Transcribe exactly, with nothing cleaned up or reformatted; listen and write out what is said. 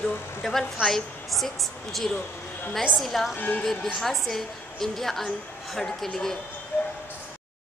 Double five six zero. मैं शीला, मुंगेर, बिहार से India unheard के लिए।